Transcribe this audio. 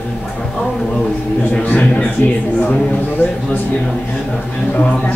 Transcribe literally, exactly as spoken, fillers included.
Glowy, you know, you can see it moving a little bit. Unless you get on the end, end.